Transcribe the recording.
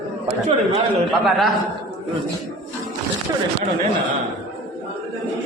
HOD madam కదా? పాపారా. HOD madam నేనా?